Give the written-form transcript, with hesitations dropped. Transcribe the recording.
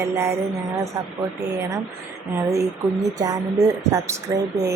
എല്ലാവരും ഞങ്ങളെ സപ്പോർട്ട് ചെയ്യണം. ഞങ്ങൾ ഈ കുഞ്ഞു ചാനൽ സബ്സ്ക്രൈബ് ചെയ്യണം.